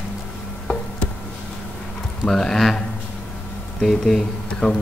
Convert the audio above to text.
MA TT 0.